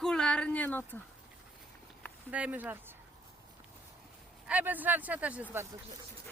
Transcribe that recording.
Regularnie, no to dajmy żarcie. A bez żarcia też jest bardzo grzecznie.